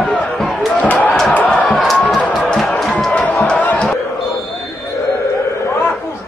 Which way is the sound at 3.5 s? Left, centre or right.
Left.